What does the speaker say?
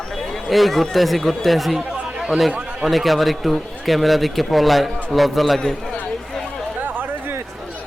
এই ঘুরতে আসি ঘুরতে আসি, অনেকে আবার একটু ক্যামেরা দেখে পলায়, লজ্জা লাগে।